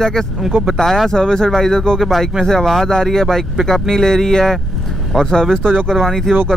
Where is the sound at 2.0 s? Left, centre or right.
Centre.